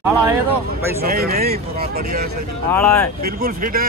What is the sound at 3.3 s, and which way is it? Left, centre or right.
Speech, right.